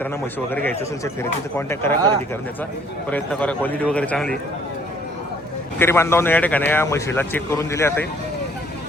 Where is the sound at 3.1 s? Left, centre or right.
Centre.